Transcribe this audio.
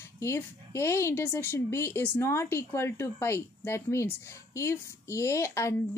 If A intersection B is not equal to pi, that means if A and